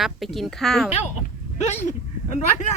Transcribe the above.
ไปกินข้าว เฮ้ยมันไว้ได้